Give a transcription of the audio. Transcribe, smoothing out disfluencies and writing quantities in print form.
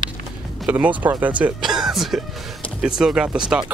For the most part, that's it. It's still got the stock